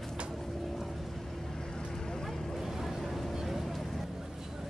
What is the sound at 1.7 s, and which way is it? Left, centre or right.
Vehicle, left.